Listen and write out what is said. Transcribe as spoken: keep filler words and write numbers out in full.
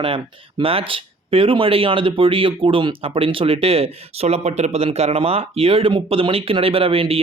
Match பெருமழையானது பொழியக்கூடும் அப்படின்னு சொல்லிட்டு சொல்லப்பட்டிருப்பதன் காரணமாக ஏழு முப்பது மணிக்கு நடைபெற வேண்டிய.